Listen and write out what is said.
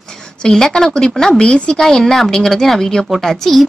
So இலக்கண குறிப்புனா பேசிக்காக என்ன அப்படிங்கிறதையும் நான் வீடியோ போட்டாச்சு.